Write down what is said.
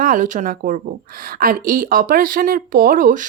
আলোচনা করব। আর এই অপারেশনের পরও।